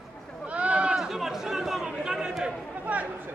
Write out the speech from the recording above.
Zobacz, 3 na 2 mamy, zagraj wy!